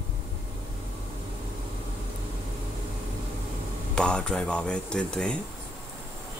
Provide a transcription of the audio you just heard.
ဘာ driver ပဲသွင်းသွင်း။